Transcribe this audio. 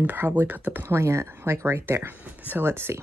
And probably put the plant like right there. So let's see.